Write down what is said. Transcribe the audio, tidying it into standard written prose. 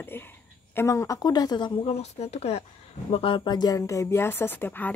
Emang aku udah tatap muka, maksudnya tuh kayak bakal pelajaran kayak biasa setiap hari.